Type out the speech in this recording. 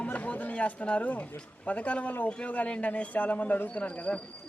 సోమరిపోతులు చేస్తున్నారు, పథకాల వల్ల ఉపయోగాలు ఏంటి అనేసి చాలా మంది అడుగుతున్నారు కదా.